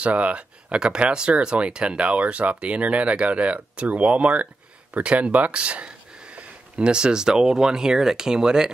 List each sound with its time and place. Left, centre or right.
0.0 s speech: right